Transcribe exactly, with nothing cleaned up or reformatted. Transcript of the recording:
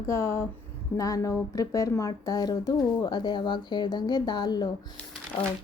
ನಾನು ಪ್ರಿಪೇರ್ ಮಾಡ್ತಾ ಇರೋದು ಅದೇ ಅವಾಗ ಹೇಳ್ದಂಗೆ ದಾಲ್.